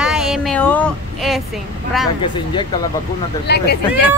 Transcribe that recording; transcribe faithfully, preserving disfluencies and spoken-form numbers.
A M O S. Ramos. La que se inyecta las vacunas del La que se inyecta.